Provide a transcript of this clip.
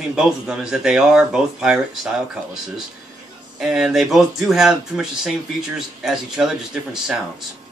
Both of them is that they are both pirate style cutlasses, and they both do have pretty much the same features as each other, just different sounds.